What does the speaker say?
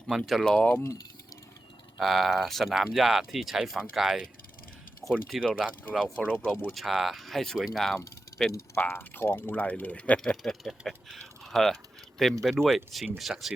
มันจะล้อม สนามหญ้าที่ใช้ฝังกาย คนที่เรารักเราเคารพเราบูชาให้สวยงามเป็นป่าทองอุไรเลย เต็มไปด้วยสิ่งศักดิ์สิทธิ์